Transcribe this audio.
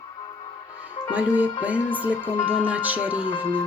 Малює пензликом вона чарівним.